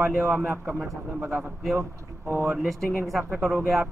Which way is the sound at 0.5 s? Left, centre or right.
Right.